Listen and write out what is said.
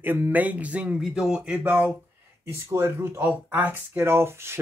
Amazing video about square root of x graph.